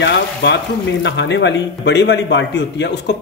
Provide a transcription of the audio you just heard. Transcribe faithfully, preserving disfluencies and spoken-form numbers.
या बाथरूम में नहाने वाली बड़ी वाली बाल्टी होती है उसको।